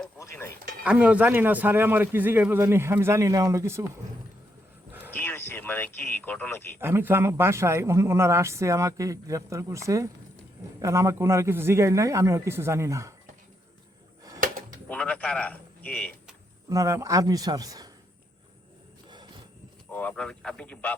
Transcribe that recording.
বুঝি নাই। আমিও জানি না স্যারে আমার কি জিগাইবো জানি, আমি জানি না অন্য কিছু। কি হয়েছে, মানে কি ঘটনা কি? আমি তো আমার বাসায় ওনারা আসছে, আমাকে গ্রেপ্তার করছে, কারণ আমাকে ওনারা কিছু জিগাই নাই, আমিও কিছু জানি না। ওনারা কারা, কে? ওনারা আর্মি স্যার। ও, আপনি কি?